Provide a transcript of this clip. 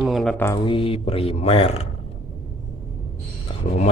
Mengetahui primer. Kalau